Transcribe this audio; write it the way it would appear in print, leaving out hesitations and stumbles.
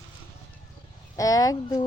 1 2।